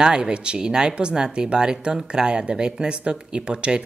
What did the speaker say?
Najveći i najpoznatiji bariton kraja 19. i početka